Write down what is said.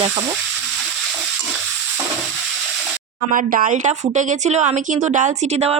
দেখাবো। আমার ডালটা ফুটে গেছিলো, আমি কিন্তু ডাল সিটি দেওয়ার।